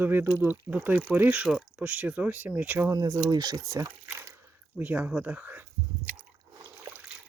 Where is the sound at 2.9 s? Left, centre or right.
Right.